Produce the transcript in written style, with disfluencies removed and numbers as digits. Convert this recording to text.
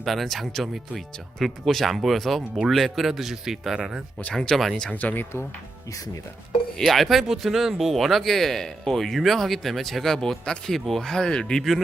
다는 장점이 또 있죠. 불꽃이 안 보여서 몰래 끓여 드실 수 있다라는 뭐 장점 아닌 장점이 또 있습니다. 이 알파인포트는 뭐 워낙에 뭐 유명하기 때문에 제가 뭐 딱히 뭐 할 리뷰는